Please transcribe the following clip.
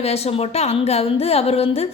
வேஷம் போட்டால் அங்கே வந்து அவர் வந்து.